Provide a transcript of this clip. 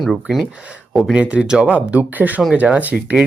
রুক্মিণী। অভিনেত্রীর জবাব, দুঃখের সঙ্গে জানাচ্ছি।